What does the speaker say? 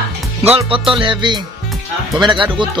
Gol, potol heavy. Kami nag-ado ko to.